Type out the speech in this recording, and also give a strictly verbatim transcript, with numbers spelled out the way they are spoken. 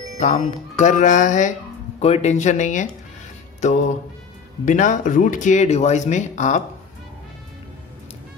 काम कर रहा है, कोई टेंशन नहीं है। तो बिना रूट किए डिवाइस में आप।